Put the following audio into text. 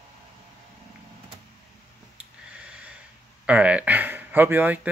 Alright, hope you liked